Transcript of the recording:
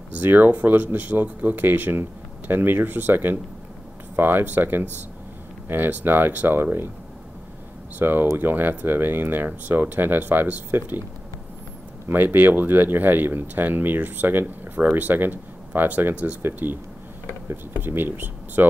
0 for initial location, 10 meters per second, 5 seconds, and it's not accelerating. So we don't have to have anything there. So 10 times 5 is 50. You might be able to do that in your head even. 10 meters per second for every second. 5 seconds is 50 meters. So